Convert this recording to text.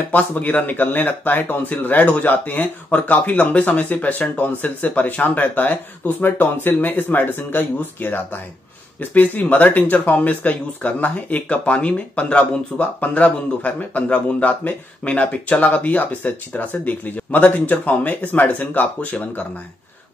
पस वगैरह निकलने लगता है, टॉन्सिल रेड हो जाते हैं और काफी लंबे समय से पेशेंट टॉन्सिल से परेशान रहता है, तो उसमें टॉन्सिल में इस मेडिसिन का यूज किया जाता है। Specially mother tincture form में इसका यूज करना है। 1 कप पानी में 15 बूंद सुबह, 15 बूंद दोपहर में, 15 बूंद रात में। मैंने पिक्चर लगा दी, आप इसे अच्छी तरह से देख लीजिए। Mother tincture form में इस मेडिसिन का आपको सेवन करना है।